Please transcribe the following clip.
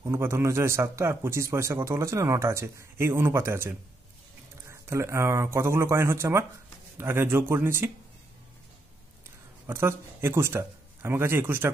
অনুপাত অনুযায়ী 7টা, আর 25 পয়সা কতগুলো আছে না 9টা আছে, এই অনুপাতে আছে। তাহলে কতগুলো কয়েন হচ্ছে আমার, আগে যোগ করে নিচ্ছি, অর্থাৎ 21টা। আমার কাছে 21টা।